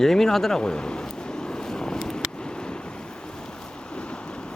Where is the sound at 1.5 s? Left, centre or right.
Centre.